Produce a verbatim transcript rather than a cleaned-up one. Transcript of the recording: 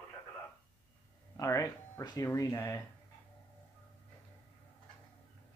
Alright, where's the arena?